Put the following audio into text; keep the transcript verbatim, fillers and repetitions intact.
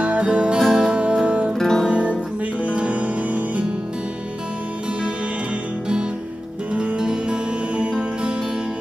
Up with me.